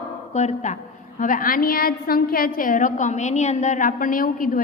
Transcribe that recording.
કરતા. હવે આની આ જ સંખ્યા છે રકમ, એની અંદર આપણને એવું કીધું.